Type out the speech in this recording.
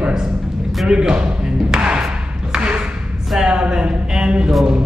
First. Here we go. And 5, 6, 7, and go.